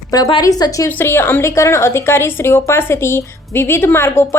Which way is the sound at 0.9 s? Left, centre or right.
Left.